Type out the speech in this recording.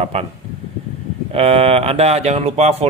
Anda jangan lupa follow.